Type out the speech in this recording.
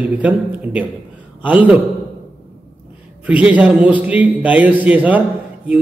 Become developed. Although fishes are mostly dioecious or